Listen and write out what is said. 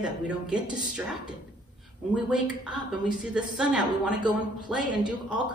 That we don't get distracted. When we wake up and we see the sun out, we want to go and play and do all